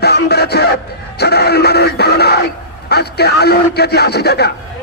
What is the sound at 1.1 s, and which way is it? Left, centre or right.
Music, left.